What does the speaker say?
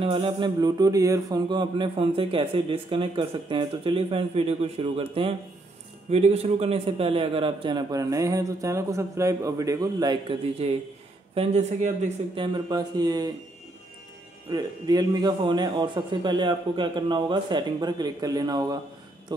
वाले अपने Bluetooth earphone को अपने फ़ोन से कैसे डिस्कनेक्ट कर सकते हैं। तो चलिए फ्रेंड्स, वीडियो को शुरू करते हैं। वीडियो को शुरू करने से पहले अगर आप चैनल पर नए हैं तो चैनल को सब्सक्राइब और वीडियो को लाइक कर दीजिए। फ्रेंड्स, जैसे कि आप देख सकते हैं मेरे पास ये Realme का फ़ोन है और सबसे पहले आपको क्या करना होगा, सेटिंग पर क्लिक कर लेना होगा। तो